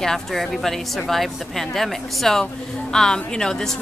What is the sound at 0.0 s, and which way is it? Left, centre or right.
A woman's voice, centre.